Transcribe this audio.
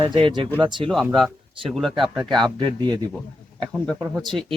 যে যেগুলা ছিল আমরা সেগুলোকে আপনাকে আপডেট দিয়ে দিব। এখন ব্যাপার হচ্ছে।